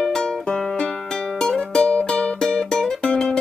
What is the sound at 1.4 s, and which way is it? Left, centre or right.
Music, left.